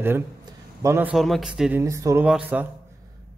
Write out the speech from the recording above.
Ederim. Bana sormak istediğiniz soru varsa.